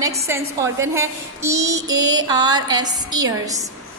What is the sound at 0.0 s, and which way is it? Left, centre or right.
A woman's voice, centre.